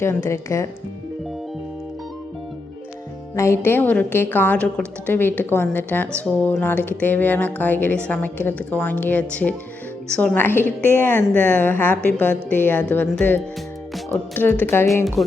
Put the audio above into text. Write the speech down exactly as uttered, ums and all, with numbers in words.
வந்திருக்கு. நைட்டே ஒரு கேக் ஆர்டர் கொடுத்துட்டு வீட்டுக்கு வந்துட்டேன். ஸோ நாளைக்கு தேவையான காய்கறி சமைக்கிறதுக்கு வாங்கியாச்சு. ஸோ நைட்டே அந்த ஹாப்பி பர்த்டே அது வந்து ஒட்டுறதுக்காக என்.